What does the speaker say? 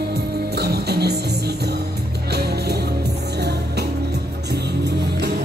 Como te necesito.